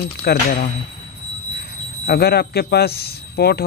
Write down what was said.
कर दे रहा हूँ। अगर आपके पास पॉट